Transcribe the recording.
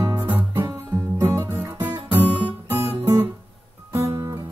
(no speech)